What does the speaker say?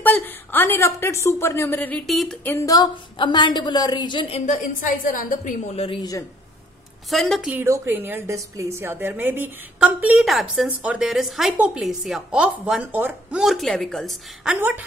Unerupted supernumerary teeth in the mandibular region, in the incisor and the premolar region. So in the cleidocranial dysplasia, there may be complete absence or there is hypoplasia of one or more clavicles. And what